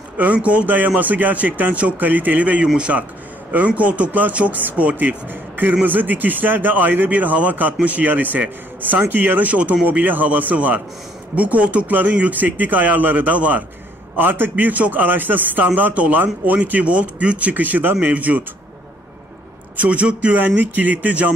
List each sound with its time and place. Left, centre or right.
0.2 s a man's voice: right
2.6 s a man's voice: centre
3.5 s speech: right
5.3 s a man's voice: right
14.1 s a man's voice: right
19.8 s speech: right